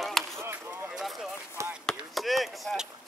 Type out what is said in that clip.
6.